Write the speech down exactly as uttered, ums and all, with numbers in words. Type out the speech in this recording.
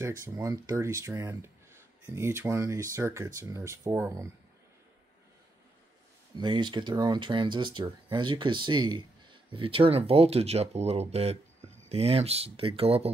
And one thirty strand in each one of these circuits, and there's four of them. And they each get their own transistor. As you can see, if you turn the voltage up a little bit, the amps, they go up a